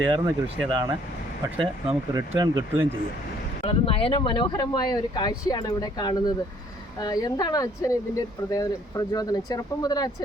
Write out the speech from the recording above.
ചേർന്ന കൃഷി അതാണ്. പക്ഷേ നമുക്ക് റിട്ടേൺ കിട്ടുകയും ചെയ്യും. വളരെ നയന മനോഹരമായ ഒരു കാഴ്ചയാണ് ഇവിടെ കാണുന്നത്. എന്താണ് അച്ഛൻ ഇതിന്റെ ഒരു പ്രചോദനം? ചെറുപ്പം മുതൽ അച്ഛൻ